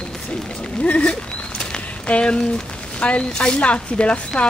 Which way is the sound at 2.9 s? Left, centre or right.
Left.